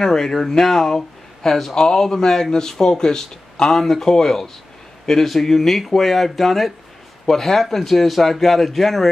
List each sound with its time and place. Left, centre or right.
0.0 s speech: centre
3.7 s speech: centre